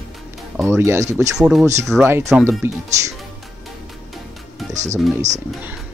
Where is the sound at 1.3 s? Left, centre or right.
Centre.